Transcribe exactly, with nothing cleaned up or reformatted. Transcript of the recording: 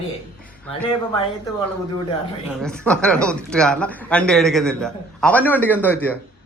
മഴയപ്പോ മഴയത്ത് പോകാനുള്ള ബുദ്ധിമുട്ട് കാരണം. ബുദ്ധിമുട്ട് കാരണം വണ്ടി എടുക്കുന്നില്ല. അവന്റെ വണ്ടിക്ക് എന്താ പറ്റിയ?